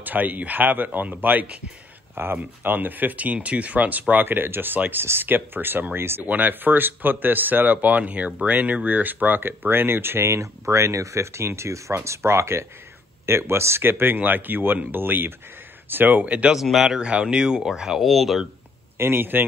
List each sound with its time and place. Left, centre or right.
0.0 s speech: right
4.1 s speech: right
6.2 s speech: right
16.5 s speech: centre
17.0 s speech: centre
18.9 s speech: right